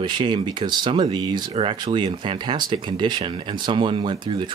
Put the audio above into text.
A shame, because some of these are actually in fantastic condition and someone went through the